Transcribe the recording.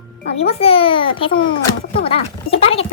위버스 배송 속도보다 이게 빠르겠죠.